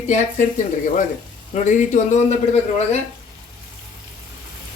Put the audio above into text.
ರೀತಿ ಹಾಕಿ ಕರಿತೀನಿ ರೀ ಒಳಗೆ. ನೋಡಿ, ಈ ರೀತಿ ಒಂದೊಂದು ಬಿಡ್ಬೇಕು ರೀ ಒಳಗೆ.